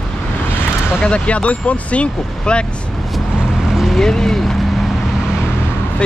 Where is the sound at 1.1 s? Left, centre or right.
Left.